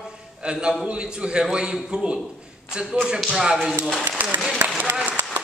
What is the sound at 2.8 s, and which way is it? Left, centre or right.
Speech, centre.